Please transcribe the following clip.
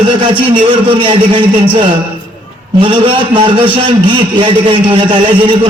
स्पर्धकाची निवड करून या ठिकाणी त्यांचं मनोगत मार्गदर्शन गीत या ठिकाणी ठेवण्यात आलं, जेणेकरून.